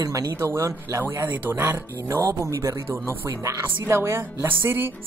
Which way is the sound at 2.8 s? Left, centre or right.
Right.